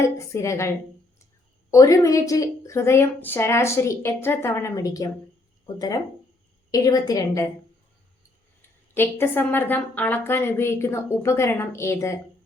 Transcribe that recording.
സിരകൾ. ഒരു മിനിറ്റിൽ ഹൃദയം ശരാശരി എത്ര തവണ മിടിക്കും? ഉത്തരം 72. രക്തസമ്മർദ്ദം അളക്കാൻ ഉപയോഗിക്കുന്ന ഉപകരണം ഏത്?